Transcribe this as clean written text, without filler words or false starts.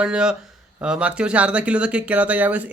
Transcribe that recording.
पण मागच्या वर्षी अर्धा किलोचा केक केला होता, यावेळेस.